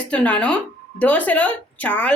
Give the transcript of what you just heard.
చేస్తున్నాను. దోశలో చాలా.